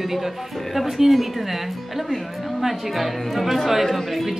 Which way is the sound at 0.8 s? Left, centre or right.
Centre.